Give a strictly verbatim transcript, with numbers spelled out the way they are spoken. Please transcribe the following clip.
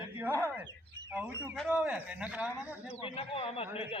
હવે આ ઊંચું કરો હવે કે નકર આમાં નથી. નાખો, આમાં થઈ જાય.